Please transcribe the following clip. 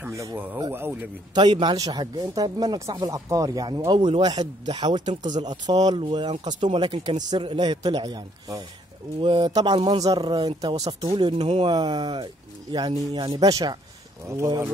لابوها، هو أولى بيهم. طيب معلش يا حاج، انت بما انك صاحب العقار يعني وأول واحد حاولت تنقذ الأطفال وانقذتهم، ولكن كان السر إلهي طلع يعني. وطبعا المنظر انت وصفته لي ان هو يعني بشع. طبعا.